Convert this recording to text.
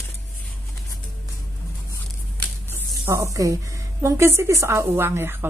Oh, oke. Mungkin sih di soal uang ya.